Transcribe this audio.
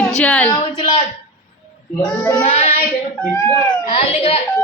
चल. उचलत नाही. आले का?